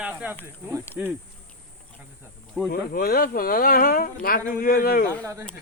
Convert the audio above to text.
সোজা সোনা, হ্যাঁ, মাকে দিয়ে যাবো।